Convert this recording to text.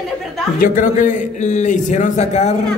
Yo creo que le hicieron sacar.